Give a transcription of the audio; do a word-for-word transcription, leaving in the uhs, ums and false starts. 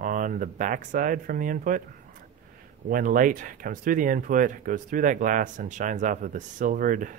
On the backside from the input. When light comes through the input, goes through that glass and shines off of the silvered